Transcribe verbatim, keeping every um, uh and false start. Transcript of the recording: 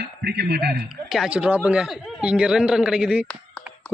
பிடிக்க மாட்டாரா? கேட்ச் ட்ராப்புங்க. இங்கே ரெண்டு ரன் கிடைக்குது.